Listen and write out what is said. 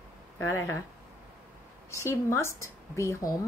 แปลว่าอะไรคะ She must be home.